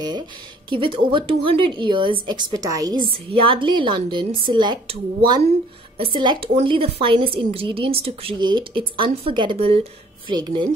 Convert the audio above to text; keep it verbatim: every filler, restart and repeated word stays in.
कि with over two hundred years expertise, Yardley London select one select only the finest ingredients to create its unforgettable fragrance.